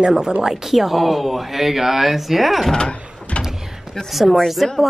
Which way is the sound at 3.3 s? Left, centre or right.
Left.